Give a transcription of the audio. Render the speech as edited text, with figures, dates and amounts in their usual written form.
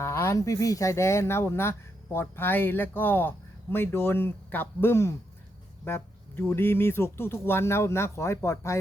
ารพี่ๆชายแดนนะผมนะ ปลอดภัยและก็ไม่โดนกับบึ้ม แบบอยู่ดีมีสุขทุกๆวันนะผมนะ ขอให้ปลอดภัย